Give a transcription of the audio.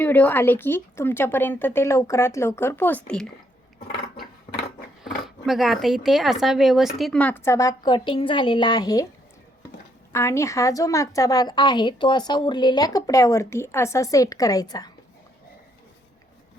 Video आले की तुमच्यापर्यंत ते लवकरात लवकर पोहोचतील. बघा, आता इथे असा व्यवस्थित मागचा भाग कटिंग झालेला आहे आणि हा जो मागचा भाग आहे तो असा उरलेल्या कपड्यावरती असा सेट करायचा.